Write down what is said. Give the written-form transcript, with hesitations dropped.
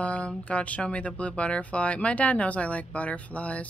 God show me the blue butterfly. My dad knows I like butterflies.